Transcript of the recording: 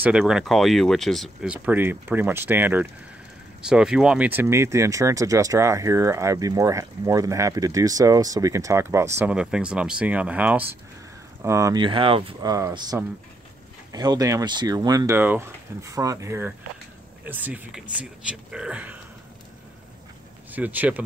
Said they were going to call you, which is pretty much standard. So if you want me to meet the insurance adjuster out here, I'd be more than happy to do so, so we can talk about some of the things that I'm seeing on the house. You have some hail damage to your window in front here. Let's see if you can see the chip there. See the chip in